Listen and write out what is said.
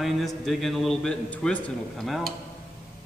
This, dig in a little bit and twist, and it'll come out.